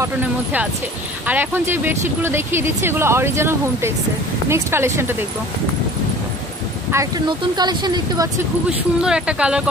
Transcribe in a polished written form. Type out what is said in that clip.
কটনের মধ্যে আছে। আর এখন যে বেডশিটগুলো দেখিয়ে দিচ্ছি এগুলো অরিজিনাল হোমটেক্সের। নেক্সট কালেকশনটা দেখবো। আর একটা নতুন কালেকশন দেখতে পাচ্ছি, খুবই সুন্দর একটা কালার।